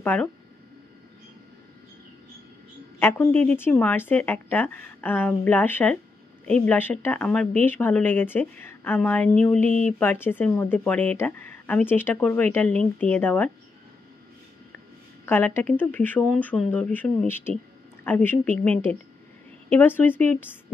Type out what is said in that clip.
পারো। এখন দিয়ে দিচ্ছি মার্সের একটা ব্লাশার। এই ব্লাশারটা আমার বেশ ভালো লেগেছে, আমার নিউলি পারচেসের মধ্যে পড়ে এটা। আমি চেষ্টা করব এটার লিঙ্ক দিয়ে দেওয়ার। কালারটা কিন্তু ভীষণ সুন্দর, ভীষণ মিষ্টি আর ভীষণ পিগমেন্টেড। এবার সুইস বিউটস।